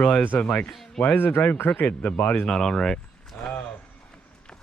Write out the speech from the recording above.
Realized I'm like, why is it driving crooked? The body's not on right. Oh.